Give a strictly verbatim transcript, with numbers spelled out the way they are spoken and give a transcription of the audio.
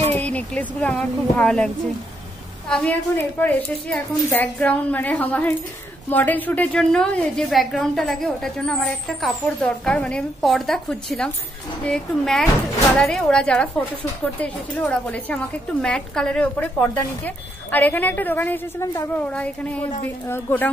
এই নেকলেসগুলো আমার খুব ভালো লাগছে। আমি এখন এরপর এসেছি এখন ব্যাকগ্রাউন্ড, মানে আমার মডেল শুটের জন্য যে ব্যাকগ্রাউন্ডটা লাগে ওটার জন্য আমার একটা কাপড় দরকার, মানে আমি পর্দা খুঁজছিলাম যে একটু ম্যাট কালারে। ওরা যারা ফটো শুট করতে এসেছিল ওরা বলেছে আমাকে একটু ম্যাট কালারের ওপরে পর্দা নিতে। আর এখানে একটা দোকানে এসেছিলাম, তারপর ওরা এখানে গোডাউন।